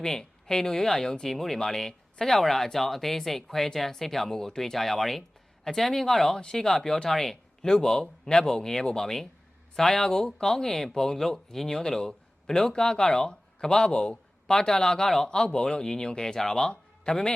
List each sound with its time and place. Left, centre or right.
0.0 s speech: centre
15.3 s speech: left